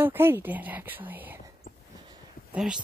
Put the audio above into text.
Katydid, actually. There's